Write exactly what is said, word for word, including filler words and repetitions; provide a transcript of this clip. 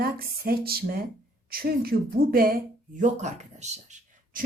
Seçme. Çünkü bu B yok arkadaşlar.